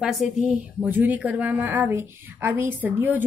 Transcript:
પાસેથી મજૂરી કરવામાં આવે. આવી સદીઓ.